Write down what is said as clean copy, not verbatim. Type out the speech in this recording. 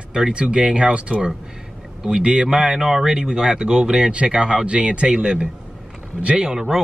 32 gang house tour. We did mine already. We're gonna have to go over there and check out how Jay and Tay living. Jay on the road.